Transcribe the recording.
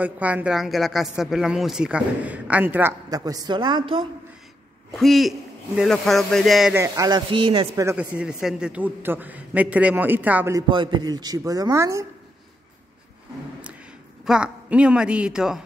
Poi qua andrà anche la cassa per la musica, andrà da questo lato. Qui ve lo farò vedere alla fine, spero che si sente tutto. Metteremo i tavoli poi per il cibo domani. Qua mio marito.